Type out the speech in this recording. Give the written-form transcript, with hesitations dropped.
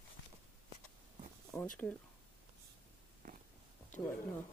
Undskyld. Det var ikke noget.